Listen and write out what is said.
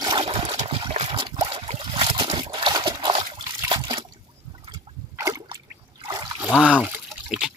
Wow, একটি।